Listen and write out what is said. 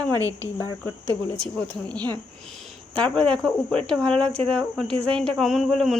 আর এটি বার করতে বলেছি প্রথমেই। হ্যাঁ, তারপরে দেখো উপরেরটা ভালো লাগছে, তা ডিজাইনটা কমন বলে মনে।